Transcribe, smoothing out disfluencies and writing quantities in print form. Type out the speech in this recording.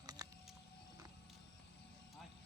আয়।